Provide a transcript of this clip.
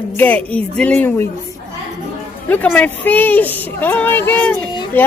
Girl is dealing with. Look at my fish. Oh my God.